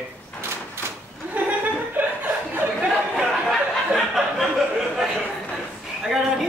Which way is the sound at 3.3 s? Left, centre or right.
Centre.